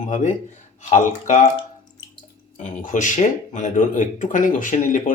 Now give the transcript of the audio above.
ভাবে হালকা ঘষে, মানে একটুখানি ঘষে নিলে পরে।